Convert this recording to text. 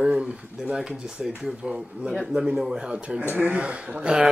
Then I can just say, do a vote. Let me know how it turns out.